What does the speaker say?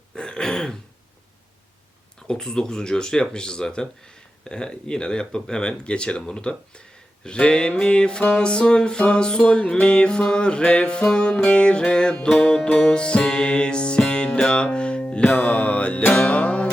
39. Ölçüde yapmışız zaten. Yine de yapıp hemen geçelim bunu da. Re, mi, fa, sol, fa, sol, mi, fa, re, fa, mi, re, do, do, si, si, la, la, la.